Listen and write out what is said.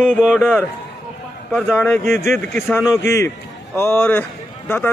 Border पर जाने की जिद किसानों की और दाता।